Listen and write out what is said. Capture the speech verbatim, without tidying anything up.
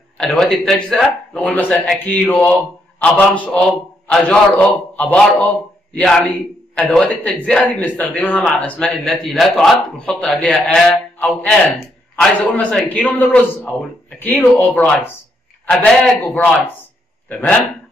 أدوات التجزئة نقول مثلا a kilo of، a bunch of، a jar of، a bar of. يعني أدوات التجزئة دي بنستخدمها مع الأسماء التي لا تعد، بنحط قبلها a أو an. عايز أقول مثلا كيلو من الرز، أقول a kilo of rice، a bag of rice، تمام.